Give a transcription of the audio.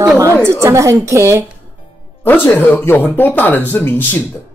道吗？就讲得很 K。而且有很多大人是迷信的。